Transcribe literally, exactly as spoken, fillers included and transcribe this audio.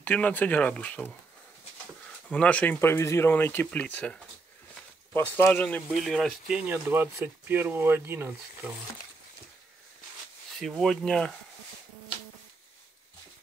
четырнадцать градусов в нашей импровизированной теплице. Посажены были растения двадцать первого одиннадцатого. Сегодня.